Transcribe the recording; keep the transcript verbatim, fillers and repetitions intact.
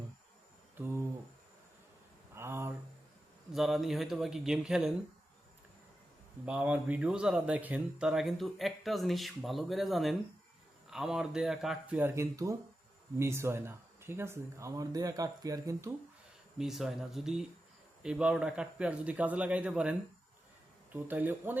তো আর যারা নিয়ে হয়তো বা কি গেম খেলেন বা আমার ভিডিও যারা দেখেন, তারা কিন্তু একটা জিনিস ভালো করে জানেন, আমার দেয়া কাঠ পেয়ার কিন্তু মিস হয় না, ঠিক আছে? আমার দেয়া কাঠ পেয়ার কিন্তু মিস হয় না। যদি এই বারোটা কাঠ পেয়ার যদি কাজে লাগাইতে পারেন, তো তাইলে অনেক।